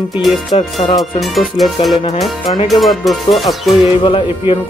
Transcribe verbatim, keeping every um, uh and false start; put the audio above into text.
T S तक सारा option को सिलेक्ट कर लेना है। करने के बाद दोस्तों आपको यही वाला A P N.